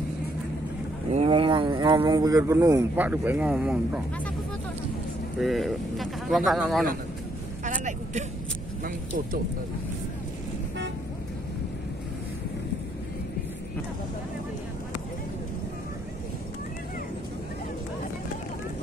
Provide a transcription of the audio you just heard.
Ngomong pikirku numpak tiba ngomong tok. Mas aku foto. Kakak kono. Anak naik kuda. Nang foto.